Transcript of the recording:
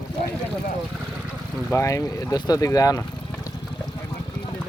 ভাই দোস্ত দিক যা না।